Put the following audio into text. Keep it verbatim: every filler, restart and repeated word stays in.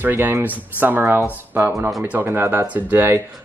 Three games somewhere else, but we're not gonna be talking about that today.